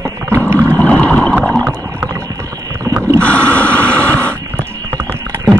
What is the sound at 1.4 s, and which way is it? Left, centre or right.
Rowboat, centre.